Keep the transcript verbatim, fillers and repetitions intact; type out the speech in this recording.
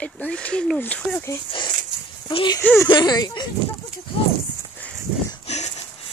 At nineteen, twenty, okay. Okay. Too close.